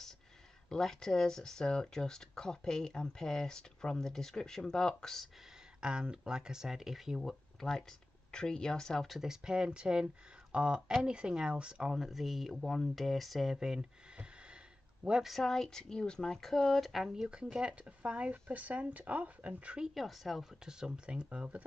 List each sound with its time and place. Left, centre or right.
0.7 s speech: centre
5.8 s speech: right; by 7.3 s centre
7.6 s speech: centre
9.2 s speech: centre
11.9 s speech: centre
13.6 s speech: centre
15.2 s speech: centre
16.9 s speech: centre
17.3 s speech: right
18.3 s speech: right
19.9 s speech: centre
20.6 s speech: right